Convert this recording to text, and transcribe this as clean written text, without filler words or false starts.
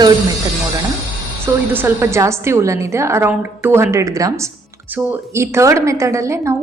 Third method ನೋಡೋಣ. So ಇದು ಸ್ವಲ್ಪ ಜಾಸ್ತಿ ಉಲನ್ ಇದೆ, around 200 grams. So ಈ ಥರ್ಡ್ ಮೆಥಡಲ್ಲೇ ನಾವು.